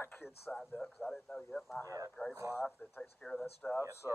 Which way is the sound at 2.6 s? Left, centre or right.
Centre.